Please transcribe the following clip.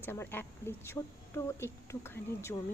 আমার এক ছোট্ট একটুখানি জমি।